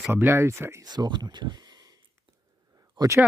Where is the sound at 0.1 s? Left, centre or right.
Right.